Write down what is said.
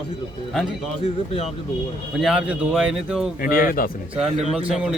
ہاں جی۔ 10 ہی تے پنجاب چ دو ہے۔ پنجاب چ دو آئے نیں تے اوہ انڈیا چ 10 نیں۔ سر نرمل سنگھ ہونی۔